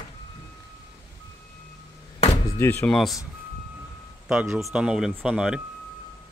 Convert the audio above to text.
Здесь у нас также установлен фонарь.